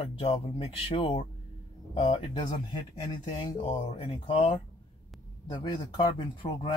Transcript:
Job. Will make sure it doesn't hit anything or any car. The way the car been programmed.